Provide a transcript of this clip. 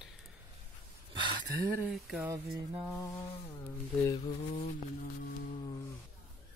तेरे का बिना देवो।